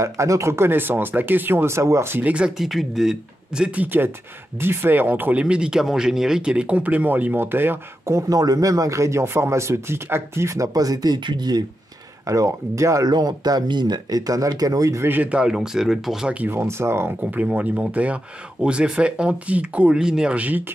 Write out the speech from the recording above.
À notre connaissance, la question de savoir si l'exactitude des étiquettes diffère entre les médicaments génériques et les compléments alimentaires contenant le même ingrédient pharmaceutique actif n'a pas été étudiée. Alors, galantamine est un alcaloïde végétal, donc ça doit être pour ça qu'ils vendent ça en complément alimentaire, aux effets anticholinergiques.